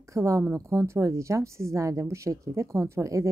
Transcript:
Kıvamını kontrol edeceğim. Sizler de bu şekilde kontrol edebilirsiniz.